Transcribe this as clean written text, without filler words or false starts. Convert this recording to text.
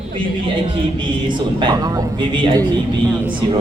VVIP B 08ครับผม VVIP B